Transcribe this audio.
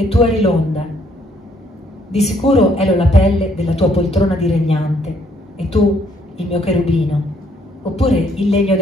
E tu eri l'onda. Di sicuro ero la pelle della tua poltrona di regnante, e tu il mio cherubino, oppure il legno.